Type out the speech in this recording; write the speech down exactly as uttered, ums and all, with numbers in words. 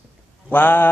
Wow.